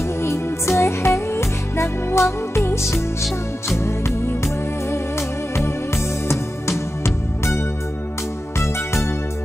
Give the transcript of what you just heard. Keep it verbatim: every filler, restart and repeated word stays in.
最难忘的心上这一位。